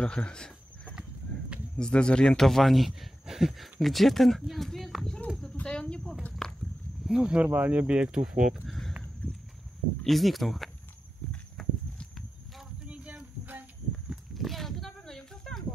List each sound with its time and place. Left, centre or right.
0.0 s a sound: centre
1.8 s speech: centre
5.0 s speech: centre
6.4 s a sound: centre
7.1 s speech: centre
7.4 s speech: right
8.5 s speech: centre
10.0 s speech: centre
11.6 s walk: centre
12.8 s boat: right
13.2 s a sound: right
14.4 s a sound: centre